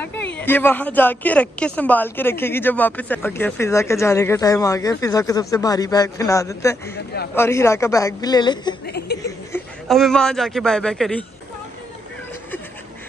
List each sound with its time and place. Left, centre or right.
0.0 s a woman's voice: centre
8.8 s speech: left
9.2 s a man's voice: centre